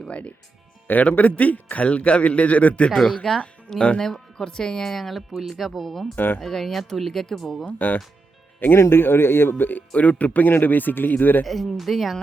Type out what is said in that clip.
പരിപാടി. ഏടം വരെ എത്തി? കൽഗ വില്ലേജ് വരെ എത്തിട്ടോ. കൽഗ നിന്ന് കുറച്ച് കഴിഞ്ഞാൽ ഞങ്ങൾ പുൽഗ പോകും. അത് കഴിഞ്ഞാൽ തുൽഗക്ക് പോകും. എങ്ങനെയുണ്ട് ഒരു ട്രിപ്പ്? എങ്ങനെയുണ്ട് ബേസിക്കലി ഇതുവരെ? ഇത് ഞങ്ങൾ.